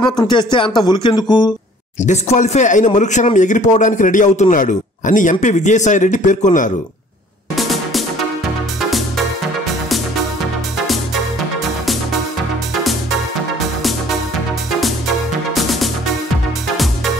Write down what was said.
చేస్తే అంత ఉలికెందుకు? డిస్క్వాలిఫై అయిన మరుక్షణం ఎగిరిపోవడానికి రెడీ అవుతున్నాడు అని ఎంపీ విజయసాయిరెడ్డి పేర్కొన్నారు.